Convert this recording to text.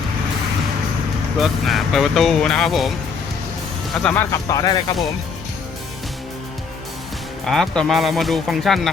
รถเปิดประตูนะครับผม เราสามารถขับต่อได้เลยครับผม ครับต่อมาเรามาดูฟังก์ชันนะ